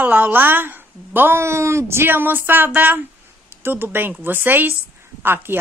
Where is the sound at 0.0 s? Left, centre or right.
Right.